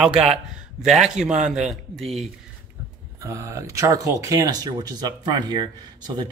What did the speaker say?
Now got vacuum on the charcoal canister, which is up front here, so the